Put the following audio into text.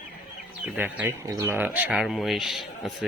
দেখাই, এগুলা ষাঁড় মহিষ আছে।